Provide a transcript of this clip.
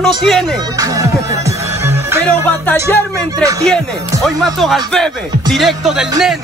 No tiene. Pero batallar me entretiene. Hoy mato al bebé, directo del nene.